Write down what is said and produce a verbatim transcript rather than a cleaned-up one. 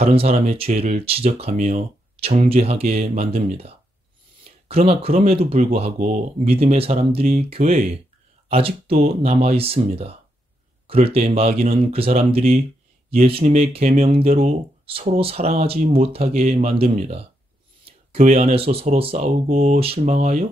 다른 사람의 죄를 지적하며 정죄하게 만듭니다. 그러나 그럼에도 불구하고 믿음의 사람들이 교회에 아직도 남아 있습니다. 그럴 때 마귀는 그 사람들이 예수님의 계명대로 서로 사랑하지 못하게 만듭니다. 교회 안에서 서로 싸우고 실망하여